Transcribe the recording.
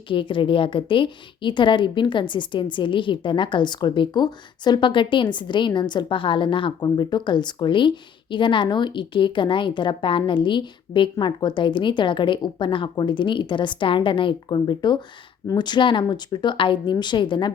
Cake ready ಆಗುತ್ತೆ. ಈ ಥರ ರಿಬ್ಬಿನ್ ಕನ್ಸಿಸ್ಟೆನ್ಸಿಯಲ್ಲಿ ಹಿಟ್ಟನ್ನು ಕಲಿಸ್ಕೊಳ್ಬೇಕು. ಸ್ವಲ್ಪ ಗಟ್ಟಿ ಅನಿಸಿದ್ರೆ ಇನ್ನೊಂದು ಸ್ವಲ್ಪ ಹಾಲನ್ನು ಹಾಕ್ಕೊಂಡ್ಬಿಟ್ಟು ಕಲಿಸ್ಕೊಳ್ಳಿ. ಈಗ ನಾನು ಈ ಕೇಕನ್ನು ಈ ಥರ ಪ್ಯಾನ್ನಲ್ಲಿ ಬೇಕ್ ಮಾಡ್ಕೋತಾ ಇದ್ದೀನಿ. ಕೆಳಗಡೆ ಉಪ್ಪನ್ನು ಹಾಕ್ಕೊಂಡಿದ್ದೀನಿ. ಈ ಥರ ಸ್ಟ್ಯಾಂಡನ್ನು ಇಟ್ಕೊಂಡ್ಬಿಟ್ಟು ಮುಚ್ಚಳನ ಮುಚ್ಚಿಬಿಟ್ಟು 5 ನಿಮಿಷ ಇದನ್ನು.